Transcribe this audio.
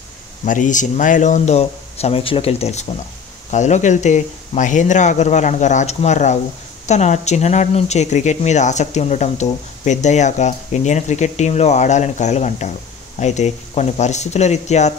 మరి ఈ సినిమా ఎలా ఉందో సమీక్షలోకి వెళ్ళి తెలుసుకుందాం. కథలోకి వెళ్తే మహేంద్ర అగర్వాల్ అనగా రాజ్ కుమార్ రావు తన చిన్ననాటి నుంచే క్రికెట్ మీద ఆసక్తి ఉండటంతో పెద్దయ్యాక ఇండియన్ క్రికెట్ టీంలో ఆడాలని కలలు కంటాడు. అయితే కొన్ని పరిస్థితుల రీత్యా.